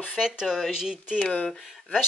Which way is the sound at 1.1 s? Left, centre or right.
Left.